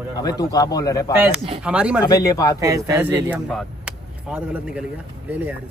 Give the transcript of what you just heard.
अबे तू कहाँ बॉलर है? फैज। हमारी मर्जी। अबे ले फहद, फैज ले लिया हमने। फहद गलत निकल गया, ले ले यार।